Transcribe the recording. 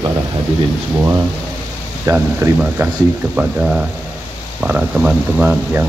Para hadirin semua, dan terima kasih kepada para teman-teman yang